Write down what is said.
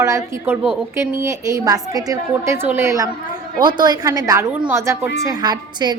আর কি করব, ওকে নিয়ে এই বাস্কেটের কোর্টে চলে এলাম। ও তো এখানে দারুণ মজা করছে, হাঁটছে।